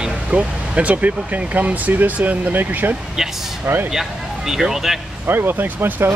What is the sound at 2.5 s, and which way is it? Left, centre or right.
Speech, right.